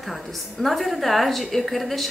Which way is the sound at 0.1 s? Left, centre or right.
Centre.